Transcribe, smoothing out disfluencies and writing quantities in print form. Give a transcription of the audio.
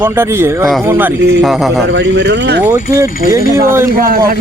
বনটা দিয়ে ওই মারি। হ্যাঁ হ্যাঁ হ্যাঁ। ও যে ডেলি ওই।